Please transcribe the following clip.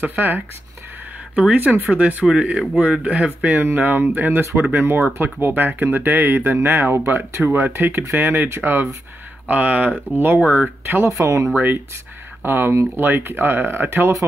Effects. The reason for this would have been, and this would have been more applicable back in the day than now, but to take advantage of lower telephone rates, like a telephone